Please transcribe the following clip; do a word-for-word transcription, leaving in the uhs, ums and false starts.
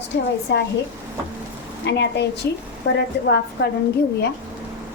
ठेवायचा आहे आणि आता याची परत वाफ काढून घेऊया.